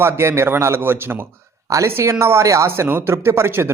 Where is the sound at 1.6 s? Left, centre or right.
Right.